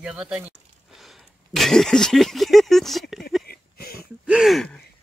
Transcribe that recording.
ゲジゲジ。